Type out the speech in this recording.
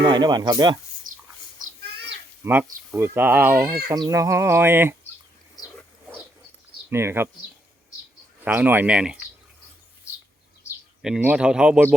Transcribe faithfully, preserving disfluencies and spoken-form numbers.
น้อยนะบ้านครับเด้อ มักผู้สาวสำน้อย นี่นะครับ สาวน้อยแม่นี่ เป็นงัวเทาๆบด